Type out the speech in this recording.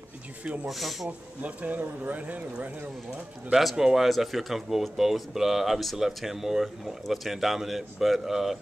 Did you feel more comfortable left hand over the right hand or the right hand over the left? Basketball-wise, I feel comfortable with both, but obviously left hand more left hand dominant. But